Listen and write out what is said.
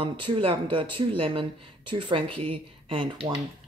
2 lavender, 2 lemon, 2 Frankie, and 1